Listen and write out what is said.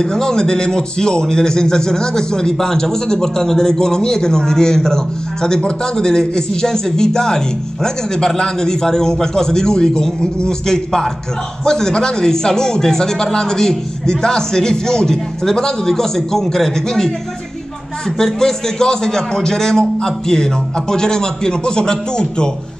Non delle emozioni, delle sensazioni, non è una questione di pancia. Voi state portando delle economie che non vi rientrano, state portando delle esigenze vitali, non è che state parlando di fare un qualcosa di ludico, uno skate park. Voi state parlando di salute, state parlando di tasse, rifiuti, state parlando di cose concrete, quindi per queste cose vi appoggeremo appieno, appoggeremo appieno. Poi soprattutto